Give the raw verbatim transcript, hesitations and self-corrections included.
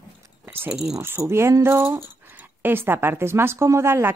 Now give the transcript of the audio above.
Seguimos subiendo. Esta parte es más cómoda, la